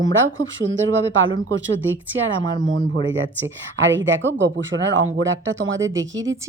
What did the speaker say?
তোমরাও খুব সুন্দরভাবে পালন করছো দেখছি, আর আমার মন ভরে যাচ্ছে। আর এই দেখো গোপুসোনার অঙ্গরাগটা তোমাদের দেখিয়ে দিচ্ছি।